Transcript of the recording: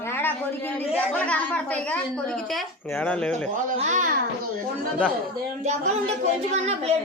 ఏడా కొరికింది? దెబ్బలు కనపడతాయిగా కొరికితే. ఏడా లేవులే. దెబ్బలు ఉంటే కొంచెమన్నా బ్లడ్.